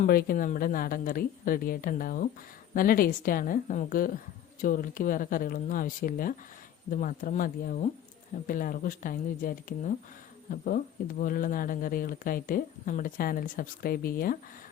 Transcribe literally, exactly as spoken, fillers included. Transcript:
ആകുമ്പോഴേക്കും നമ്മുടെ നാടൻ കറി റെഡി ആയിട്ടുണ്ടാവും. നല്ല ടേസ്റ്റാണ്. നമുക്ക് ചോറിലേക്ക് വേറെ കറികളൊന്നും ആവശ്യമില്ല, ഇത് മാത്രം മതിയാവും. അപ്പോൾ എല്ലാവർക്കും ഇഷ്ടമായെന്ന് വിചാരിക്കുന്നു. അപ്പോൾ ഇതുപോലുള്ള നാടൻ കറികൾക്കായിട്ട് നമ്മുടെ ചാനൽ സബ്സ്ക്രൈബ് ചെയ്യുക.